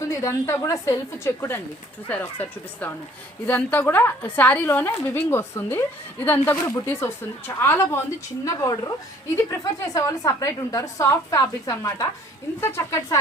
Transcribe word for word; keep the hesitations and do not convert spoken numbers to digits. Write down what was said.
ఇదంతా కూడా సెల్ఫ్ చెక్కుడు అండి. చూసారు, ఒకసారి చూపిస్తా ఉన్నాను. ఇదంతా కూడా శారీలోనే వివింగ్ వస్తుంది. ఇదంతా కూడా బుటీస్ వస్తుంది. చాలా బాగుంది. చిన్న బార్డర్. ఇది ప్రిఫర్ చేసే వాళ్ళు సపరేట్ ఉంటారు. సాఫ్ట్ ఫ్యాబ్రిక్స్ అన్నమాట. ఇంత చక్కటి.